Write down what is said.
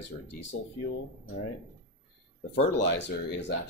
Or diesel fuel, all right? The fertilizer is actually